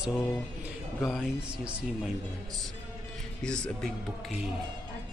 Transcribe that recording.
So, guys, you see my works. This is a big bouquet.